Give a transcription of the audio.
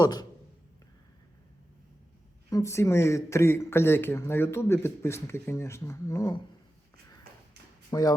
Ну, ці мої три калеки на Ютубі, підписники, звісно. Ну, моя.